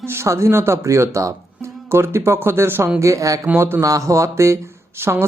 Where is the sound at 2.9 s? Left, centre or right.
Right.